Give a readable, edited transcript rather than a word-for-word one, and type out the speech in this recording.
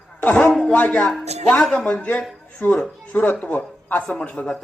अहम वाग्या, वाघ म्हणजे शूर, शूरत्व असं म्हटलं जातं.